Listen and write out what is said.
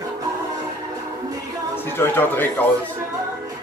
Zieht euch doch direkt aus.